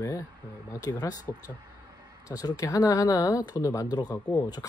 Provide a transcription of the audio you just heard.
만끽을 할 수가 없죠. 자, 저렇게 하나하나 돈을 만들어 가고, 저.